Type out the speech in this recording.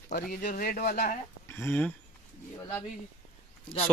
और ये जो रेड वाला है, ये वाला भी।